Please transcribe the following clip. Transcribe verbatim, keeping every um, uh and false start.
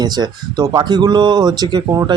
নিয়েছে। তো পাখিগুলো হচ্ছে কি কোনোটাই।